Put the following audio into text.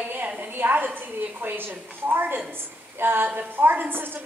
In, and he added to the equation pardons. The pardon system.